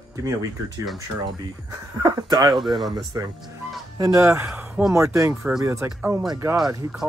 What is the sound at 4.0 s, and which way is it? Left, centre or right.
Speech, centre.